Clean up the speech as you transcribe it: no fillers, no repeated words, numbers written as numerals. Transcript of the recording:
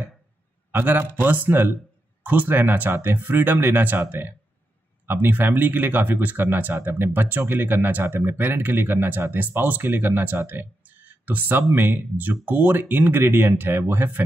अगर आप पर्सनल खुश रहना चाहते हैं, फ्रीडम लेना चाहते हैं, अपनी फैमिली के लिए काफ़ी कुछ करना चाहते हैं, अपने बच्चों के लिए करना चाहते हैं, अपने पेरेंट के लिए करना चाहते हैं, स्पाउस के लिए करना चाहते हैं, तो सब में जो कोर इंग्रेडिएंट है वो है।